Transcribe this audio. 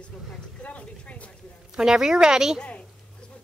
Whenever you're ready.